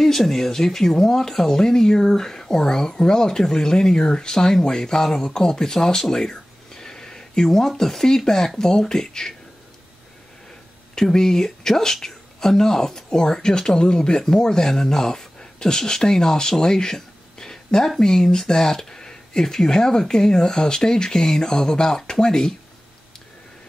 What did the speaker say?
Reason is, if you want a linear or a relatively linear sine wave out of a Colpitts oscillator, you want the feedback voltage to be just enough, or just a little bit more than enough, to sustain oscillation. That means that if you have a stage gain of about 20,